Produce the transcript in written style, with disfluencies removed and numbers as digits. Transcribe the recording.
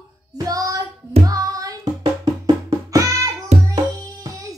Your mind. At least.